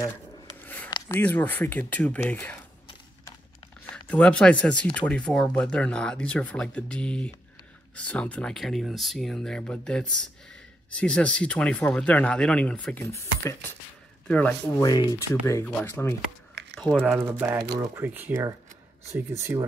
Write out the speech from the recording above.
These were freaking too big. The website says C24, but they're not. These are for like the D something. I can't even see in there, but that's, C says C24, but they're not. They don't even freaking fit. They're like way too big. Watch, let me pull it out of the bag real quick here so you can see what